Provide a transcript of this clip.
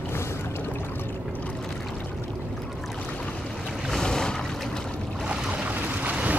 (no speech)